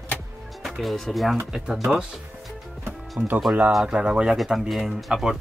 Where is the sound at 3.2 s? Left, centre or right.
Right.